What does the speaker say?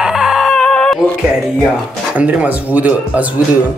Ok, raga, andremo a svudo.